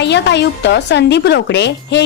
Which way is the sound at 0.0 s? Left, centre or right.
Left.